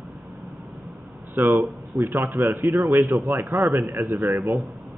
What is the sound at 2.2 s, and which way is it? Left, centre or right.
A man's voice, right.